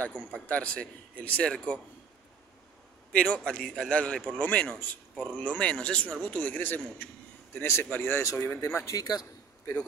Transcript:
A compactarse el cerco, pero al darle por lo menos, es un arbusto que crece mucho. Tenés variedades obviamente más chicas, pero.